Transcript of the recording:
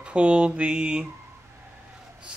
Pull the